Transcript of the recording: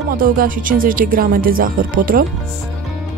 Vom adăuga și 50 de grame de zahăr pudră.